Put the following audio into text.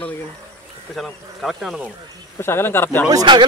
Correct ആണെന്ന് തോന്നുന്നു. ഇപ്പൊ ശകലം കറക്റ്റ് ആണ്.